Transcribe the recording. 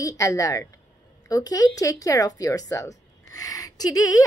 Alert. Okay, take care of yourself. Today